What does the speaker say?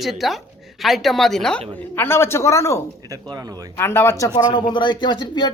সেটা হাইটটা মাদি না? আন্ডা বাচ্চা করানো? এটা করানো ভাই। আন্ডা বাচ্চা করানো বন্ধুরা দেখতে পাচ্ছেন।